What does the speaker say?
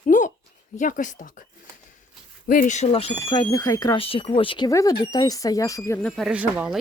Ну, якось так. Вирішила, що нехай краще квочки виведуть, та й все, я щоб я не переживала.